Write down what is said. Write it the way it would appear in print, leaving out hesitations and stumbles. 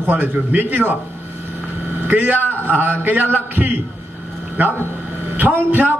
ခေါ်လဲဆို မေးကြည့်တော့ ကယားလက္ခီနော် ထောင်ဖျား။